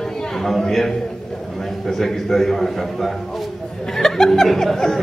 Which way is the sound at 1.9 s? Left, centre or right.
Centre.